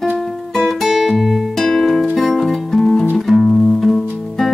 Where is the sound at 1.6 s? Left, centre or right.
Centre.